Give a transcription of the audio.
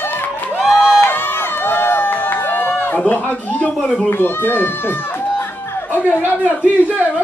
아, 너 한 2년 만에 보는 것 같아. 오케이, 갑니다. DJ.